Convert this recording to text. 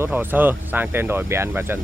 Tốt hồ sơ sang tên đổi biển và trận.